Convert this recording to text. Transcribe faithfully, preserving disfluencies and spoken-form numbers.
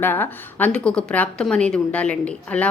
అందుకు ఒక ప్రాప్తం అనేది ఉండాలండి. అలా.